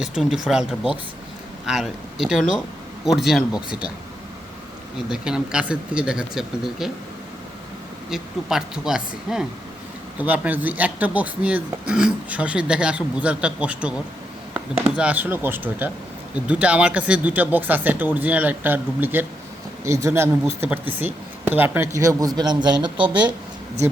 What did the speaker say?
S24 ultra box, আর এটা হলো original box. এটা এই দেখেন, আমি কাছের থেকে দেখাচ্ছি আপনাদেরকে, একটু পার্থক্য আছে, হ্যাঁ। তবে আপনারা যদি একটা বক্স নিয়ে সরাসরি দেখেন, আসলে বোঝাটা কষ্টকর, এটা বোঝা আসলে কষ্ট। এটা দুইটা, আমার কাছে দুইটা বক্স আছে, একটা অরিজিনাল একটা ডুপ্লিকেট, এই জন্য আমি বুঝতে পারতেছি। তবে আপনারা কীভাবে বুঝবেন আমি জানি না। তবে যে